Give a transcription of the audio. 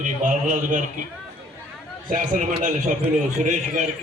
బాలరాజు గారికి, శాసన మండలి సభ్యులు సురేష్ గారికి.